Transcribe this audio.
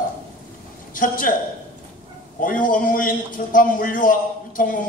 첫째, 고유 업무인 출판 물류와 유통